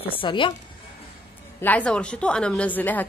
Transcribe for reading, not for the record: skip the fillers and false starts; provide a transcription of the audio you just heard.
في السريع. اللي عايزه ورشته أنا منزلاها.